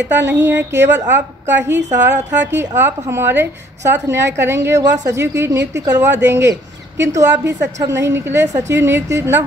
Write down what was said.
नेता नहीं है, केवल आपका ही सहारा था कि आप हमारे साथ न्याय करेंगे व सचिव की नियुक्ति करवा देंगे, किंतु आप भी सक्षम नहीं निकले। सचिव नियुक्ति न।